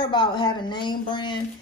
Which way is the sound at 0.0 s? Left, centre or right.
Centre.